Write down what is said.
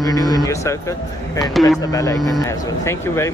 Video in your circle and press the bell icon as well. Thank you very